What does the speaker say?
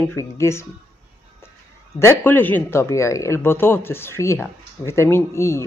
في الجسم. ده كولاجين طبيعي. البطاطس فيها فيتامين اي.